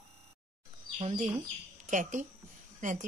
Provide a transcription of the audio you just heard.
හොඳින් කැටි නැති.